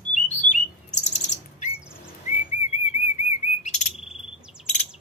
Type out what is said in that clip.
(no speech)